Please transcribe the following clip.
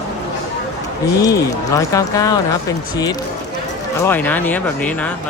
นี่199นะครับ เป็นชีส อร่อยนะเนี้ยแบบนี้นะ